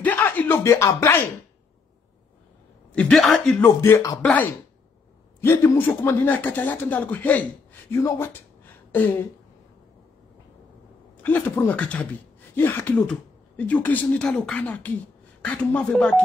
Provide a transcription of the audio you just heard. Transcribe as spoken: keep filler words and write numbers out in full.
They are in love, they are blind. If they are in love, they are blind. Ye di muso kumandi na kacha ya tandal ko, hey, you know what? Eh, left pour nga kacha bi. Ye hakiloto. Education italo kana ki. Katu mafe ba.